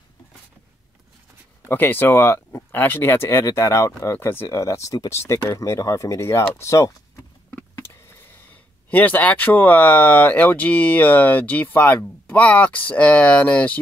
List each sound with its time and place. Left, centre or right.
1.6 s speech: left
5.1 s speech: left
8.9 s speech: left